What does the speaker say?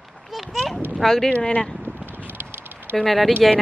Ừ, đi đường này nè. Đường này là đi về nè.